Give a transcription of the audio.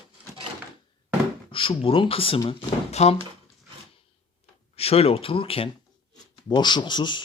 Şu burun kısmı tam şöyle otururken boşluksuz.